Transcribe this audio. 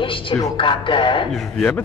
WKD. Już wiemy,